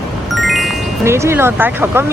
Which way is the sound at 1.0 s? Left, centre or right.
Centre.